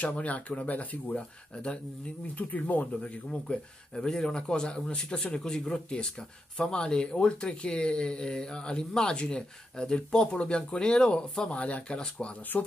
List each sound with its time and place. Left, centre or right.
0.0 s speech: left
3.3 s speech: centre